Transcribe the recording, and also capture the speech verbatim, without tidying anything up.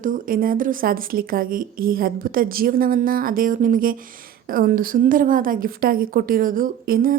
ಏನಾದರೂ ಸಾಧಿಸಲಿಕ್ಕಾಗಿ ಈ ಅದ್ಭುತ ಜೀವನವನ್ನು ಆ ದೇವರು ನಿಮಗೆ ಒಂದು ಸುಂದರವಾದ ಗಿಫ್ಟಾಗಿ ಕೊಟ್ಟಿರೋದು ಏನಾದರೂ.